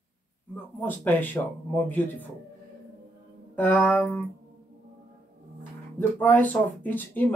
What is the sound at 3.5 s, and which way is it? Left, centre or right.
Speech, centre.